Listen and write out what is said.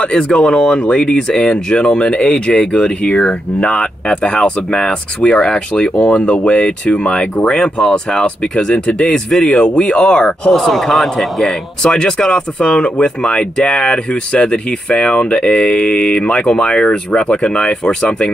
What is going on, ladies and gentlemen? AJ Good here, not at the House of Masks. We are actually on the way to my grandpa's house because in today's video, we are wholesome content gang. So I just got off the phone with my dad, who said that he found a Michael Myers replica knife or something.